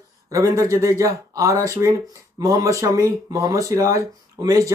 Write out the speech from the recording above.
Ravindra Jadeja, R Ashwin, Mohammed Shami, Mohammed Siraj, Umesh.